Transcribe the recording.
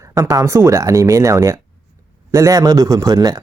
มันตามสูตรอะอนิเมะแนวเนี้ย แรกๆมันก็ดูเพลินๆแหละ